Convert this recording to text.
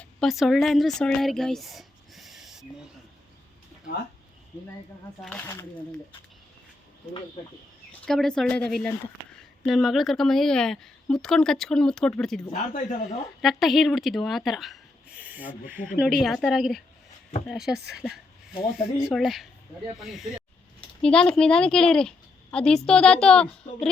ಸೊಳ್ಳೆ ಅಂದ್ರೆ ಸೊಳ್ಳೆ ರೀ ಗೈಸ್. ಸಿಕ್ಕಾಪಟ್ಟೆ ಸೊಳ್ಳೆ ಇದಾವೆ ಇಲ್ಲಂತ. ನನ್ನ ಮಗಳು ಕರ್ಕೊಂಬಂದಿದ್ರೆ ಮುತ್ಕೊಂಡು ಕಚ್ಕೊಂಡು ಮುತ್ಕೊಟ್ಬಿಡ್ತಿದ್ವು, ರಕ್ತ ಹೀರ್ಬಿಡ್ತಿದ್ವು ಆ ಥರ. ನೋಡಿ ಯಾವ ಥರ ಆಗಿದೆ ರ್ಯಾಷಸ್ ಎಲ್ಲ ಸೊಳ್ಳೆ. ನಿಧಾನಕ್ಕೆ ನಿಧಾನಕ್ಕೆ ಹೇಳಿರಿ, ಅದು ಇಸ್ತೋದಾತೋ.